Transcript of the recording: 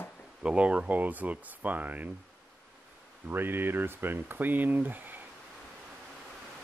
The lower hose looks fine. The radiator's been cleaned.